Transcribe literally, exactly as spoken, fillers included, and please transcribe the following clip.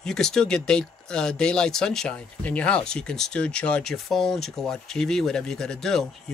You can still get day, uh, daylight sunshine in your house. You can still charge your phones, you can watch T V, whatever you gotta do. You